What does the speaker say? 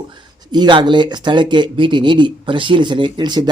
ಈಗಾಗಲೇ ಸ್ಥಳಕ್ಕೆ ಭೇಟಿ ನೀಡಿ ಪರಿಶೀಲನೆ ನಡೆಸಿದ್ದಾರೆ.